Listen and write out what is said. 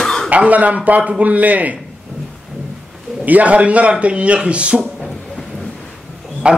An ga na n patugunne yaxari ŋarante ɲexi su. An